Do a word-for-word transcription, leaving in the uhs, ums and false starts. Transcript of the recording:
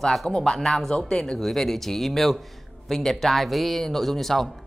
Và có một bạn nam giấu tên đã gửi về địa chỉ email Vinh đẹp trai với nội dung như sau.